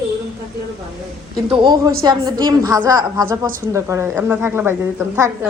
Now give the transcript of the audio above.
কিন্তু ও হয়েছে আপনার ডিম ভাজা ভাজা পছন্দ করে, এমনি থাকলে বাইরে দিতাম। থাক।